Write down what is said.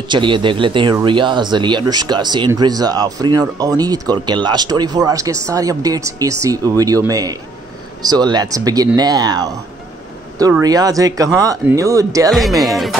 चलिए देख लेते हैं रियाज अली, अनुष्का सेन, रिजा आफरीन और अवनीत कौर के लास्ट 24 आवर्स के सारे अपडेट्स इसी वीडियो में। So let's begin now. तो रियाज है कहाँ? न्यू दिल्ली में।